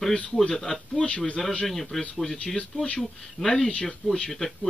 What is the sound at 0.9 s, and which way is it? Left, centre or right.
Speech, left.